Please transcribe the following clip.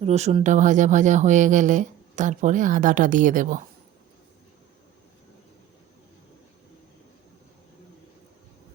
রসুনটা ভাজা ভাজা হয়ে গেলে তারপরে আদাটা দিয়ে দেব।